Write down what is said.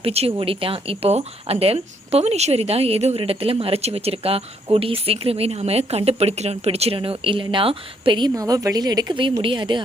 தப்பிச்சு ஓடிட்டான். இப்போ அந்த புவனேஸ்வரி தான் ஏதோ ஒரு இடத்துல மறைச்சு வச்சிருக்கா. கூடிய சீக்கிரமே நாம கண்டுபிடிக்கிறோம், பிடிச்சிடணும். இல்லைன்னா பெரியம்மாவை வெளியில எடுக்கவே முடியாது.